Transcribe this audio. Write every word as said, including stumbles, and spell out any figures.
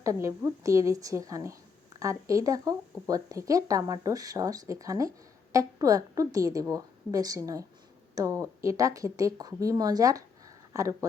একটা লেবু দিয়ে দিচ্ছি এখানে। আর এই দেখো উপর থেকে টমেটোর সস এখানে একটু একটু দিয়ে দেব, বেশি নয়। তো এটা খেতে খুবই মজার। আর উপর।